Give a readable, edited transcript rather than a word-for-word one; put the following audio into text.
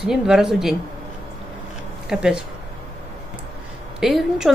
Два раза в день. Капец. И ничего.